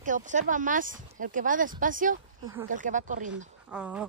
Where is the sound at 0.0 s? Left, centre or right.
Centre.